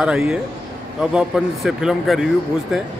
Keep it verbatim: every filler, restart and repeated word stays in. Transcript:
आई है। अब अपन से फिल्म का रिव्यू पूछते हैं।